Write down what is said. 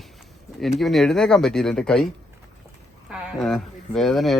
എനിക്ക് പിന്നെ എഴുന്നേക്കാൻ പറ്റിയില്ല, എൻ്റെ കൈ വേദന.